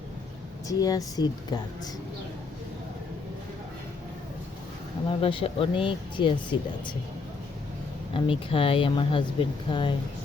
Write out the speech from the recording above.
Chia seed গাছ। আমার বাসায় অনেক চিয়া সিড আছে, আমি খাই, আমার হাজবেন্ড খায়।